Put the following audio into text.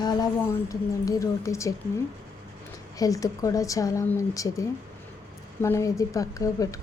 చాలా బాగుంటుందండి రోటీ చట్నీ, హెల్త్కి కూడా చాలా మంచిది. మనం ఇది పక్కకు పెట్టుకు.